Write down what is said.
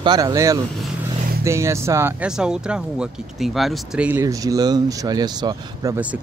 Paralelo tem essa outra rua aqui, que tem vários trailers de lanche, olha só, para você.